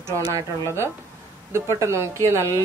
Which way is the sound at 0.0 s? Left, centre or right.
Right.